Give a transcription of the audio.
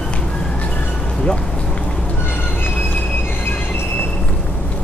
いや。